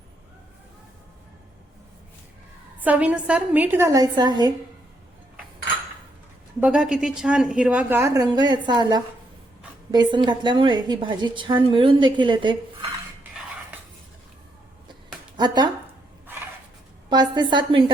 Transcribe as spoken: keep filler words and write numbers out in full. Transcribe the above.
चवीनुसार मीठ घालायचं आहे. बघा किती छान हिरवागार रंग याचा आला. बेसन घातल्यामुळे ही भाजी छान मिळून देखील येते. आता पाच ते सात मिनिटं.